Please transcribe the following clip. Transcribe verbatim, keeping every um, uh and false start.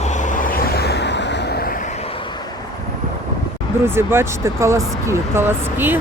Друзі, бачите, колоски. Колоски.